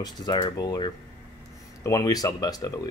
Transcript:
Most desirable, or the one we sell the best of at least.